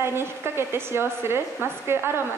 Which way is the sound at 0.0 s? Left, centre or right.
Right.